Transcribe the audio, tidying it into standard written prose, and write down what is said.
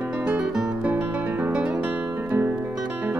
(no speech)